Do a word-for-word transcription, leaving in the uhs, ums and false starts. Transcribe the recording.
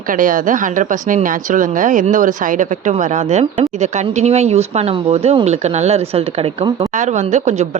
கிடையாது. Hundred percentage நேச்சுரலுங்க. எந்த ஒரு சைடு எஃபெக்ட்டும் வராது. இதை கண்டினியூவாக யூஸ் பண்ணும்போது உங்களுக்கு நல்ல ரிசல்ட் கிடைக்கும். ஹேர் வந்து கொஞ்சம்.